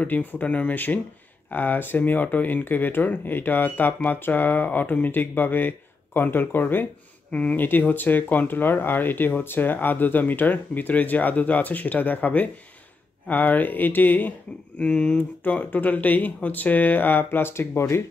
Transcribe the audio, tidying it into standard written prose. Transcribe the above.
ডিম ফুটানোর machine, semi auto incubator. এটা তাপমাত্রা অটোমেটিকভাবে কন্ট্রোল করবে। এটি হচ্ছে কন্ট্রোলার আর এটি হচ্ছে আর্দ্রতা মিটার, ভিতরে যে আর্দ্রতা আছে সেটা দেখাবে। আর এটি টোটালটাই হচ্ছে প্লাস্টিক বডির।